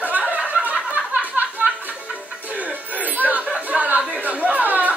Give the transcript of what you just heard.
야, 나 안 되겠다.